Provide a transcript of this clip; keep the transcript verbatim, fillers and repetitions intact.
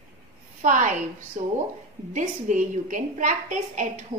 five. So this way you can practice at home.